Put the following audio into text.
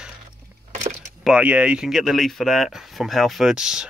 But yeah, you can get the leaf for that from Halfords.